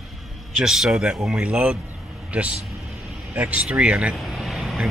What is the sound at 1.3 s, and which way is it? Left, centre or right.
Speech, right.